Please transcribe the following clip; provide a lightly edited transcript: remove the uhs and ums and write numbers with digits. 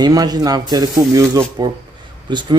Nem imaginava que ele comia o isopor. Por isso que